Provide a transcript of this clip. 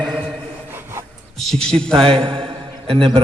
શિક્ષિત થાય એને.